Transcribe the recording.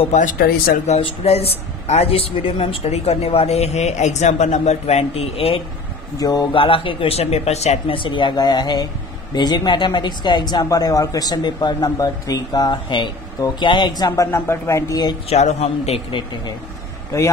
Gopal study circle. Students, आज इस video में हम स्टडी करने वाले हैं एग्जाम्पल नंबर 28 जो गाला के question paper set में से लिया गया है। बेसिक मैथमेटिक्स का एग्जाम्पल है और question paper number 3 का है। तो क्या है एग्जाम्पल नंबर 28, चलो हम देख लेते हैं। तो यहाँ।